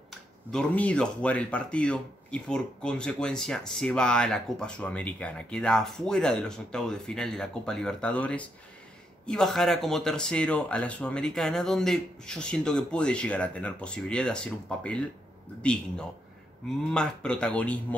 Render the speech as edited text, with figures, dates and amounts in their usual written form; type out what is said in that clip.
Dormido a jugar el partido y por consecuencia se va a la Copa Sudamericana. Queda afuera de los octavos de final de la Copa Libertadores y bajará como tercero a la Sudamericana, donde yo siento que puede llegar a tener posibilidad de hacer un papel digno, más protagonismo.